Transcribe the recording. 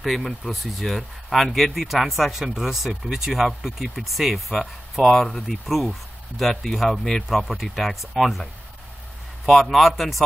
Payment procedure and get the transaction receipt, which you have to keep it safe for the proof that you have made property tax online. For North and South.